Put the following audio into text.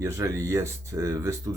Jeżeli jest wystudzony,